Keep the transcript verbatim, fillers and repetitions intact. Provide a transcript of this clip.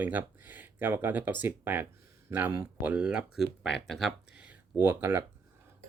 ครับเก้าบวกเก้าเท่ากับ สิบแปดนำผลลัพธ์คือ แปด นะครับ บวกกันหลัก